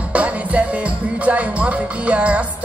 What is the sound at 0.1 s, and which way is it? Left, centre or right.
Music, right.